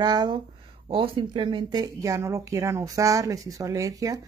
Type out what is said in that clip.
O simplemente ya no lo quieran usar, les hizo alergia.